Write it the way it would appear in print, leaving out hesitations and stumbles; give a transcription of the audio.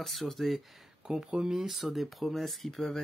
sur des compromis, sur des promesses qui peuvent